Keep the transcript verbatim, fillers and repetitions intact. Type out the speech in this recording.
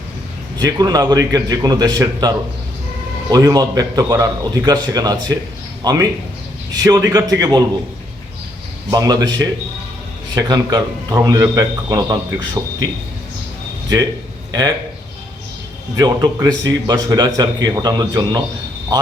যে কোনো নাগরিকের যে কোনো দেশের তার অভিমত ব্যক্ত করার অধিকার সেখানে আছে। আমি সে অধিকার থেকে বলবো, বাংলাদেশে সেখানকার ধর্মনিরপেক্ষ গণতান্ত্রিক শক্তি যে এক যে অটোক্রেসি বা স্বৈরাচারকে হটানোর জন্য।